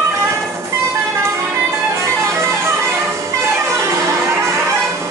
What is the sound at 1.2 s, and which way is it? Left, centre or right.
Music, right.